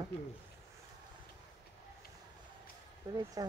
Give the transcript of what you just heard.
ブレちゃん。